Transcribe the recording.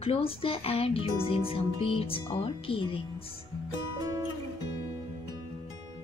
Close the end using some beads or keyrings.